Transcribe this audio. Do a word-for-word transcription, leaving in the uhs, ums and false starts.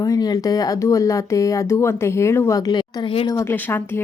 ರೋಹಿಣಿ ಹೇಳ್ತಾರೆ, ಅದು ಅಲ್ಲ ಅತ್ತೆ, ಅದು ಅಂತ ಹೇಳುವಾಗಲೇ, ಆ ಥರ ಹೇಳುವಾಗಲೇ ಶಾಂತಿ.